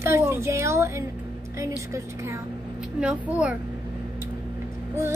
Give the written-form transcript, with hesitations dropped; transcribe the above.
Goes to jail and Ernest goes to count. No, 4.